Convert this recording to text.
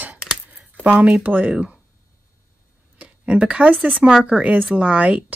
Balmy Blue. And because this marker is light,